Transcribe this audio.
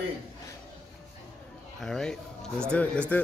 All right, let's do it. Let's do it.